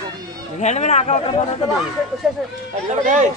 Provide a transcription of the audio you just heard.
এখানে মানে আঁকা বাঁকা।